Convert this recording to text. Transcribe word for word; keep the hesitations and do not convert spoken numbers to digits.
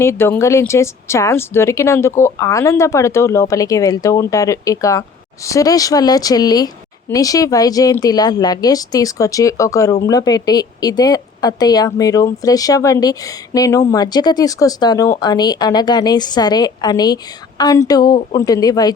దొంగలించే chance దొరికినందుకు ఆనందపడుతూ లోపలికి వెళ్తూ ఉంటారు. ఇక సురేష్ వాళ్ళ చెల్లి నిషి వైజయంతిలా లగేజ్ తీసుకొచ్చి ఒక రూమ్లో పెట్టి, ఇదే అత్తయ్య మీరు ఫ్రెష్ అవ్వండి, నేను మజ్జిగ తీసుకొస్తాను అని అనగానే సరే అని అంటూ ఉంటుంది వై.